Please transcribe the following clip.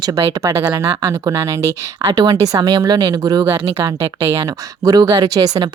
బయటపడగలనా అనుకున్నానండి. అటువంటి సమయంలో నేను గురువుగారిని కాంటాక్ట్ అయ్యాను. గురువుగారు చేసిన